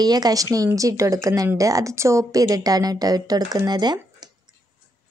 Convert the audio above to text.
കഷ്ണം ഇഞ്ചി ഇട്ട് കൊടുക്കുന്നുണ്ട്. അത് ചോപ്പ് ചെയ്തിട്ടാണ് കേട്ടോ ഇട്ട് കൊടുക്കുന്നത്.